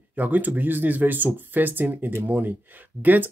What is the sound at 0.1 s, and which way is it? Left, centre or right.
Speech, right.